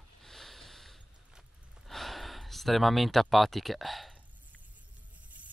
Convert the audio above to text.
Estremamente apatiche.